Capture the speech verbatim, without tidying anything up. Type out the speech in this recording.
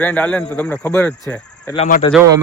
Trend હાલે ને તો તમને ખબર જ છે, એટલા માટે જો.